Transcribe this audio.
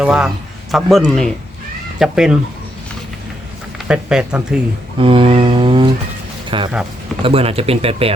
แต่ว่าถ้าเบิ้ลนี่จะเป็น88ทันที อืมครับ ครับ ถ้าเบิร์นอาจจะเป็น88